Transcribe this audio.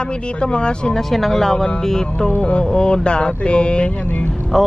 Kami dito mga sinasinanglawan dito. Oo, dati. Open yan eh.